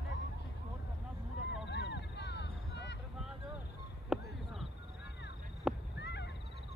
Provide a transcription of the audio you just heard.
Score करना जरूर है।